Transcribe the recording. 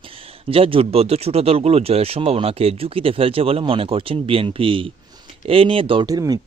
যা জোটবদ্ধ ছোট দলগুলো জয়ের সম্ভাবনাকে ঝুঁকিতে ফেলছে বলে মনে করছেন বিএনপি। এই নিয়ে দলটির।